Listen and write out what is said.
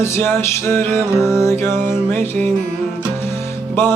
Gözyaşlarımı görmedin.